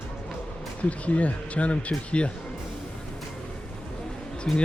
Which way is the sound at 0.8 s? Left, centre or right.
Left.